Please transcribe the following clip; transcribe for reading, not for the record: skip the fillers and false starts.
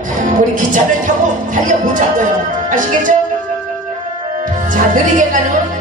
우리 기차를 타고 달려보자고요. 아시겠죠? 자, 느리게 가는.